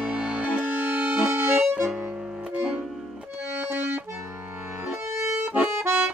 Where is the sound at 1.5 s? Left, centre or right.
Right.